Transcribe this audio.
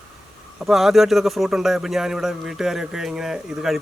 അപ്പോൾ ആദ്യമായിട്ട് ഇതൊക്കെ ഫ്രൂട്ട് ഉണ്ടായപ്പോൾ ഞാനിവിടെ വീട്ടുകാരെയൊക്കെ ഇങ്ങനെ ഇത്.